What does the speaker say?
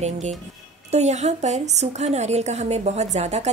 करेंगे। तो यहाँ पर सूखा नारियल का हमें बहुत ज़्यादा।